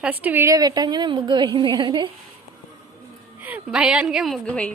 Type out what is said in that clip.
First video పెట్టంగానే ముగ్గు పోయింది కదా, భయానికే ముగ్గు పోయింది.